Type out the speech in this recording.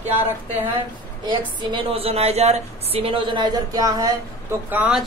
क्या रखते हैं? एक सीमेन ओजोनाइजर। सीमेन ओजोनाइजर क्या है? तो कांच।